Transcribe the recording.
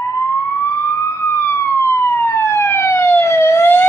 (no speech)